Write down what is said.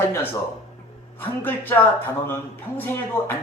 살면서 한 글자 단어는 평생에도 안.